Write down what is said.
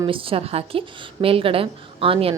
Mixture ಹಾಕಿ ಮೇಲ್ಗಡೆ onion.